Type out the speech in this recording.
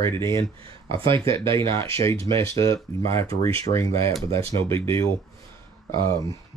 It in. I think that day-night shade's messed up. You might have to restring that, but that's no big deal.